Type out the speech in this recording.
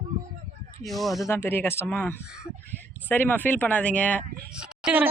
ஐயோ, அதுதான் பெரிய கஷ்டமா. சரிம்மா, ஃபீல் பண்ணாதீங்க.